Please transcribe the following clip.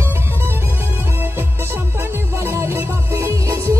সাম্পানওয়ালার পাপড়ি।